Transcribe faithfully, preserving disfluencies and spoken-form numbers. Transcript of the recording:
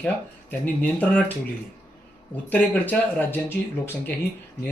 त्यांनी नियंत्रणात ठेवलेली आहे. उत्तरेकडच्या राज्यांची लोकसंख्या ही.